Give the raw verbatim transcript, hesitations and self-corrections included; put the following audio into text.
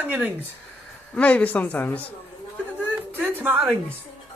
Onion rings. Maybe sometimes. Do tomato rings.